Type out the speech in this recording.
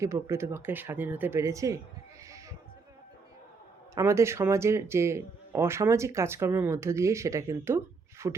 কি প্রকৃতপক্ষে স্বাধীন হতে পেরেছে? আমাদের সমাজের যে অসামাজিক কাজকর্মের মধ্য দিয়ে সেটা কিন্তু ফুটে।